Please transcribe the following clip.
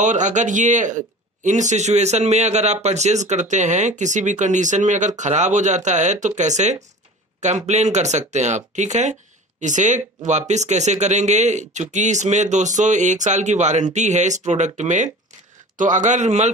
और अगर ये इन सिचुएशन में अगर आप परचेज करते हैं, किसी भी कंडीशन में अगर ख़राब हो जाता है तो कैसे कंप्लेन कर सकते हैं आप, ठीक है। इसे वापस कैसे करेंगे, चूँकि इसमें दोस्तों 1 साल की वारंटी है इस प्रोडक्ट में, तो अगर